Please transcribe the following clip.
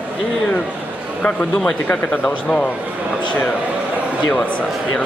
И как вы думаете, как это должно вообще делаться и